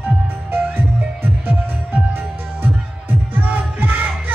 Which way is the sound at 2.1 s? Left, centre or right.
Right.